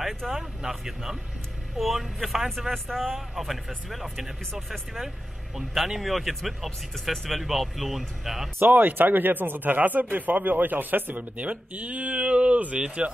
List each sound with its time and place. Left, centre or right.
0.3 s speech: centre
8.5 s speech: right